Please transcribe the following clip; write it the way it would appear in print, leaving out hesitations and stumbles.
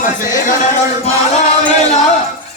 Sekaran பாலாவேலா.